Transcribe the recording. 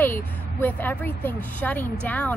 With everything shutting down.